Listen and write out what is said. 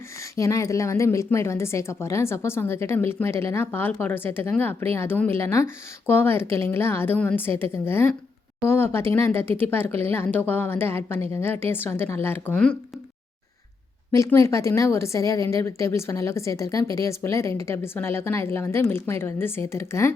ஏன்னா இதில் வந்து மில்க் மைட் வந்து சேர்க்க போகிறேன். சப்போஸ் உங்கள்கிட்ட மில்க் மைட் இல்லைனா பால் பவுடர் சேர்த்துக்கோங்க. அப்படி அதுவும் இல்லைனா கோவா இருக்குது இல்லைங்களா, அதுவும் வந்து சேர்த்துக்குங்க. கோவா பார்த்திங்கன்னா இந்த தித்திப்பாக இருக்கும் இல்லைங்களா, அந்த கோவா வந்து ஆட் பண்ணிக்கோங்க. டேஸ்ட் வந்து நல்லாயிருக்கும். மில்க் மைட் பார்த்திங்கன்னா ஒரு சரியாக 2 டேபிள் ஸ்பூன் அளவுக்கு சேர்த்துருக்கேன். பெரிய ஸ்பூனில் 2 டேபிள் ஸ்பூன் அளவுக்கு நான் இதில் வந்து மில்க் மைட் வந்து சேர்த்துருக்கேன்.